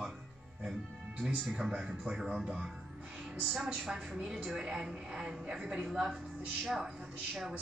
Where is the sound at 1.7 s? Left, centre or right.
Centre.